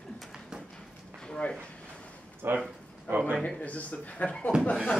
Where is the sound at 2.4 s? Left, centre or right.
Right.